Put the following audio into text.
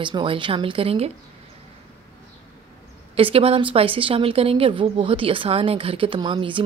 इसमें ऑयल शामिल करेंगे। इसके बाद हम स्पाइसेस शामिल करेंगे और वो बहुत ही आसान है, घर के तमाम इजी।